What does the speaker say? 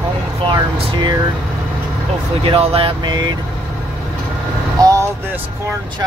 Home farms here. Hopefully get all that made. All this corn.